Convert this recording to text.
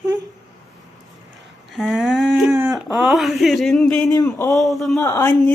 Hı. Ha, aferin benim oğluma anne.